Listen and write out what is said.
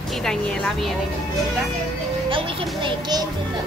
Y Daniela viene, ¿verdad? And we can play games in the